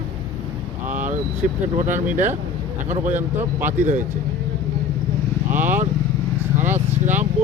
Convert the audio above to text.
আর shifted voter মিলে এখনও পর্যন্ত বাতিল হয়েছে। আর সারা শ্রীরামপুর।